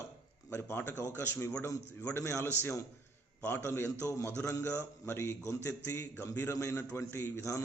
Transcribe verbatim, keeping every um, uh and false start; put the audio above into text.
మరి పాటకు అవకాశం ఇవ్వడం ఇవ్వడమే ఆలస్యం, పాటను ఎంతో మధురంగా మరి గొంతెత్తి గంభీరమైనటువంటి విధానం.